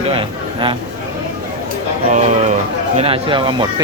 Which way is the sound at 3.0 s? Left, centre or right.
Centre.